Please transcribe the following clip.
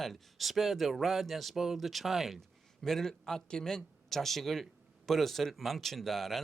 Spare the rod and spoil the child. 매를 아끼면 자식을 버릇을 망친다라는.